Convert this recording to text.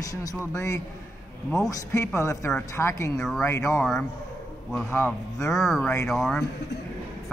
Will be. Most people, if they're attacking the right arm, will have their right arm.